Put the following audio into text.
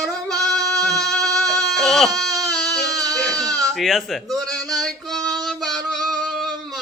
ঠিক আছে। দূরে নাই।